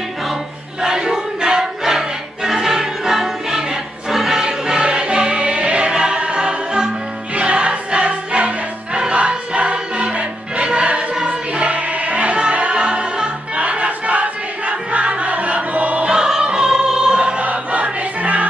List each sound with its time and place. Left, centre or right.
0.3 s a sound: centre
4.1 s music: centre; by 11.1 s right
11.2 s choir: right
14.7 s music: right
16.1 s music: centre
17.4 s music: right